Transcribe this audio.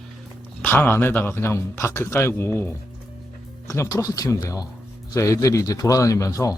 방 안에다가 그냥 bark 깔고 그냥 풀어서 키우면 돼요. 그래서 애들이 이제 돌아다니면서.